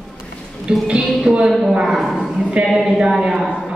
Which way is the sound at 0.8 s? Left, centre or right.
Centre.